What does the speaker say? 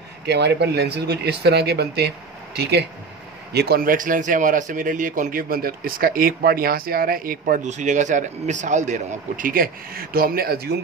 कि हमारे पास लेंसेज कुछ इस तरह के बनते हैं, ठीक है। ये कॉन्वेक्स लेंस है हमारा, सिमिलरली ये कॉन्केव बनता है, तो इसका एक पार्ट यहाँ से आ रहा है, एक पार्ट दूसरी जगह से आ रहा है, मिसाल दे रहा हूँ आपको, ठीक है। तो हमने अज्यूम